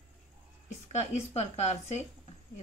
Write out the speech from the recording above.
इसका इस प्रकार से।